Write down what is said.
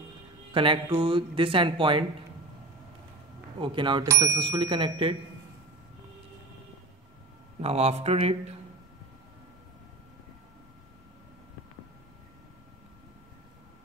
Connect to this endpoint. Okay, now it is successfully connected. Now after it,